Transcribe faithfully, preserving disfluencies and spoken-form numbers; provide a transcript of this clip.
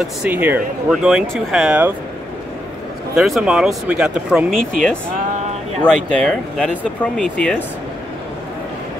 Let's see here. We're going to have, there's a model, so we got the Prometheus uh, yeah. right there. That is the Prometheus.